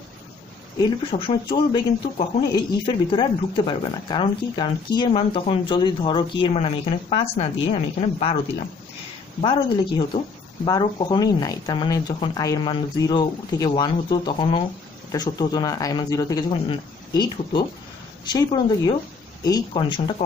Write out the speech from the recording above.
এই লুপটা সবসময় চলবে, কিন্তু কখনোই এই ইফের ভিতরে আর ঢুকতে পারবে না। কারণ কি? কারণ কি এর মান তখন যদি ধরো কি এর মান আমি এখানে 5 না দিয়ে আমি এখানে 12 দিলাম, 12 দিলে কি হতো? 12 কখনোই নাই। তার মানে যখন আই এর মান 0 থেকে 1 হতো তখনও এটা সত্য হতো না, আই এর মান 0 থেকে যখন 8 হতো সেই পর্যন্ত গিয়েও এই কন্ডিশনটা।